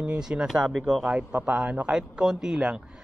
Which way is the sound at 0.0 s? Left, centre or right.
Centre.